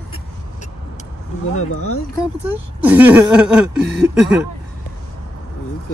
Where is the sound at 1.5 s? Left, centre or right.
Left.